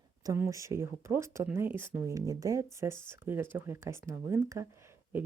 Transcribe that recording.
Тому що його просто не існує ніде, це, скоріше за всього, якась новинка.